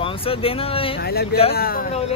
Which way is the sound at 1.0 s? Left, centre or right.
Left.